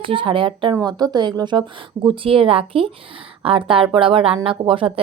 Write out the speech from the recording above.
8:30টার মতো। তো এগুলো সব গুছিয়ে রাখি, আর তারপর আবার রান্না বসাতে।